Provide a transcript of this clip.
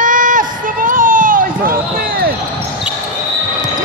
Pass the ball! He's open!